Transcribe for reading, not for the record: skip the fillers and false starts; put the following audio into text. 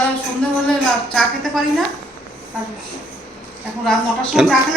সন্ধ্যে হলে আর চা খেতে পারি না, আর এখন রাত 9টার সময় চা খেলে।